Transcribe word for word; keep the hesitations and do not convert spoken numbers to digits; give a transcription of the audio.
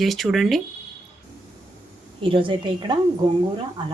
చేసి చూడండి. ఈరోజైతే ఇక్కడ గోంగూర.